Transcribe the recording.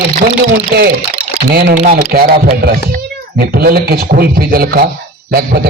ఇబ్బంది ఉంటే నేనున్నాను, care of address. మీ పిల్లలకి స్కూల్ ఫీజులకా లేకపోతే.